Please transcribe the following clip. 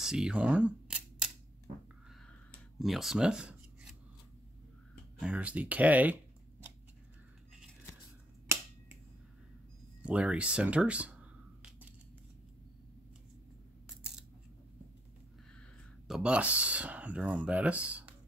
Sehorn. Neil Smith. There's the K. Larry Centers. The Bus, Jerome Bettis.